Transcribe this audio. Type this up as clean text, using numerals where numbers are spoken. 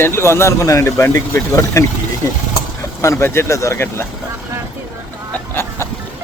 టెంట్లు కొందాం అనుకున్నానండి బండికి పెట్టుకోవడానికి, మన బడ్జెట్లో దొరకట్లా.